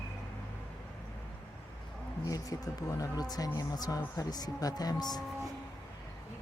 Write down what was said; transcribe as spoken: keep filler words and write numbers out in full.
Wielkie to było nawrócenie mocą Eucharystii w Bad Ems.